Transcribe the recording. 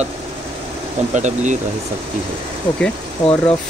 Comfortably रह सकती है। ओके, और।